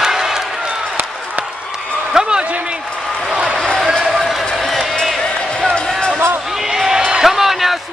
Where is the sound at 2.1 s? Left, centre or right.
Right.